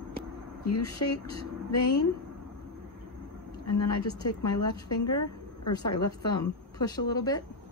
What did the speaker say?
U-shaped vein. And then I just take my left finger, or sorry, left thumb, push a little bit.